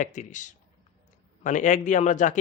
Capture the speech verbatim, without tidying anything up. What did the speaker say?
একত্রিশ। মানে এক দিয়ে আমরা যাকে।